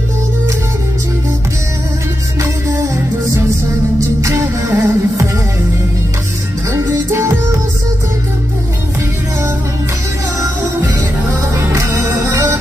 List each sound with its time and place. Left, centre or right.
4.0 s music: right
6.7 s music: right
11.6 s music: right